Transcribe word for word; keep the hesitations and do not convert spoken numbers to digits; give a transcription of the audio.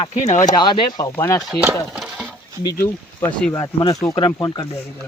નાખીને હવે જવા દે પૌવાના ખેતર. બીજું પછી વાત. મને છોકરાને ફોન કરી દે.